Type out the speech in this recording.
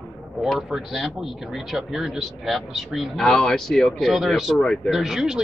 Or, for example, you can reach up here and just tap the screen here. Oh, I see. Okay, so there's right there. There's usually